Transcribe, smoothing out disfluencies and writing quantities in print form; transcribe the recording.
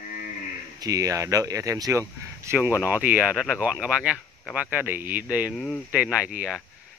Chỉ đợi thêm xương. Xương của nó thì rất là gọn các bác nhé. Các bác để ý đến trên này thì.